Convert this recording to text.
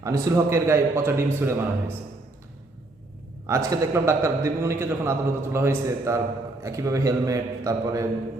আনিসুল হকের গায়ে পচা ডিম ছুঁড়ে মারা হয়েছে। আজকে দেখলাম ডাক্তার দীপুমণিকে যখন আদালতে তোলা হয়েছে, তার একইভাবে হেলমেট, তারপরে